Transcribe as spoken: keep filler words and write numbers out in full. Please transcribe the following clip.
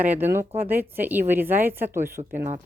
Всередину кладеться і вирізається той супінат.